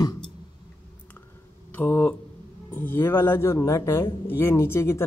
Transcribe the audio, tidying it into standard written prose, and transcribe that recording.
तो ये वाला जो नट है ये नीचे की तरफ।